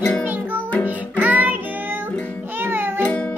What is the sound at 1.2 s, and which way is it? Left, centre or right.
Music, right.